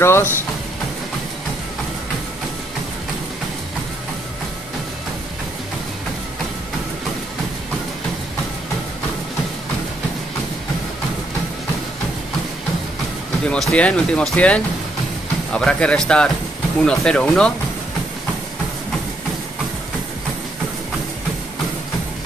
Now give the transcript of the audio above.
Últimos 100, últimos 100. Habrá que restar 1-0-1.